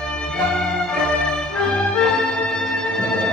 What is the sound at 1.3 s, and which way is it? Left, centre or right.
Music, centre.